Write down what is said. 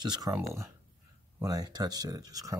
Just crumbled. When I touched it, it just crumbled.